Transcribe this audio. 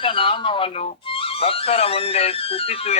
ನಾಮವನ್ನು ಭಕ್ತರ ಮುಂದೆ ಸ್ತುತಿಸುವೆ.